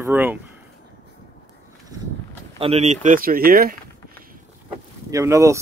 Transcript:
Room. Underneath this right here, you have another